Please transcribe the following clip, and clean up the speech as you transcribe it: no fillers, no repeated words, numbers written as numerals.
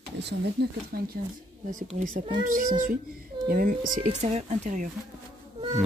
Elles sont à 29,95. Là, c'est pour les sapins, tout ce qui s'ensuit. Il y a même, c'est extérieur, intérieur. Hein.